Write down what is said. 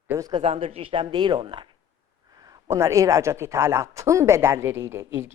Döviz kazandırıcı işlem değil onlar. Bunlar ihracat ithalatın bedelleriyle ilgili.